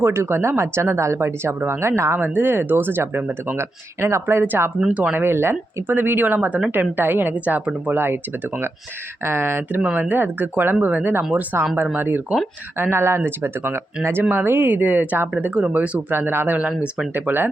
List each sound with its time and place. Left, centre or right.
0.0 s speech: right
2.1 s speech: right
7.9 s speech: right
9.8 s speech: right
16.1 s speech: right
16.6 s speech: centre